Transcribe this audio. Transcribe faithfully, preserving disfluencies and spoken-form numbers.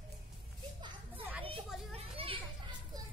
আরেকটু বলি।